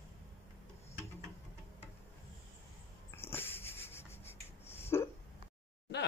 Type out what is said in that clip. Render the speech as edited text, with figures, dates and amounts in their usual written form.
Да.